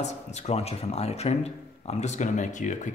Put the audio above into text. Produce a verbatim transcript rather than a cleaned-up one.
It's Grant here from iTrend. I'm just going to make you a quick